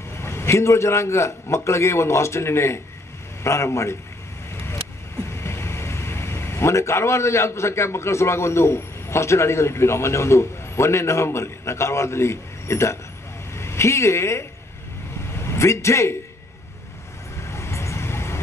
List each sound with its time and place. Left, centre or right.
0.2 s a man's voice: left
4.5 s vehicle: left
5.3 s a man's voice: left
17.4 s vehicle: left